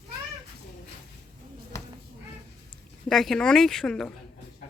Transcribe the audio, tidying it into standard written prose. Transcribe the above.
দেখেন অনেক সুন্দর।